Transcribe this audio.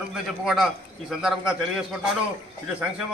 జరుగుతుందని చెప్పి కూడా ఈ సందర్భంగా తెలియజేసుకుంటున్నాను. ఇటు సంక్షేమ.